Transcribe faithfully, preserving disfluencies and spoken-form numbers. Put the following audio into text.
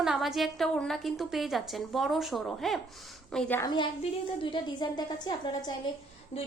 নামাজি একটা ওড়না কিন্তু পেয়ে যাচ্ছেন, বড় সড়ো। হ্যাঁ, এই যে আমি এক ভিডিওতে দুইটা ডিজাইন দেখাচ্ছি, আপনারা চাইলে দুই।